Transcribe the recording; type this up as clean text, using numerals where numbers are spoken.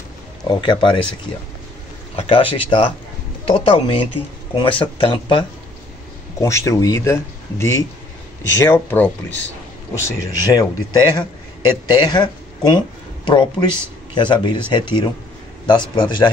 Olha o que aparece aqui, ó. A caixa está totalmente com essa tampa construída de geoprópolis, ou seja, gel de terra é terra com própolis que as abelhas retiram das plantas da